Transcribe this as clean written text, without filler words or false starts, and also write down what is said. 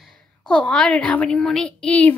Well, I don't have any money either.